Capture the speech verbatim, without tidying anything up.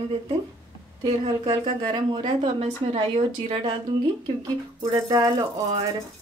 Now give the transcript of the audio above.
देते हैं। तेल हल्का हल्का गर्म हो रहा है तो अब मैं इसमें राई और जीरा डाल दूंगी, क्योंकि उड़द दाल और।